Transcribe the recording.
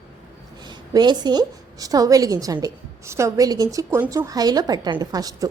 వేసి స్టవ్ వెలిగించండి. స్టవ్ వెలిగించి కొంచెం హైలో పెట్టండి ఫస్ట్.